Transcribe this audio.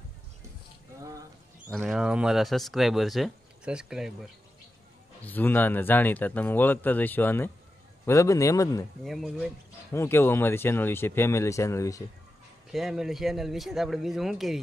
અને આ અમારા સબસ્ક્રાઈબર છે. સબસ્ક્રાઈબર. જૂના ને જાણીતા, તમે ઓળખતા જ હશો આને, બરાબર ને? એમ જ ને? એમ જ હોય. હું કેવું અમારી ચેનલ વિશે, ફેમિલી ચેનલ વિશે? ફેમિલી ચેનલ વિશે તો આપણે બીજું શું કેવી?